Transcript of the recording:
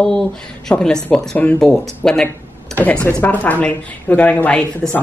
Whole shopping list of what this woman bought when they... Okay, so it's about a family who are going away for the summer.